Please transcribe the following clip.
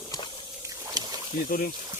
นี่ตัวหนึง